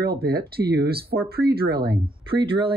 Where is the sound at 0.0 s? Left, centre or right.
Right.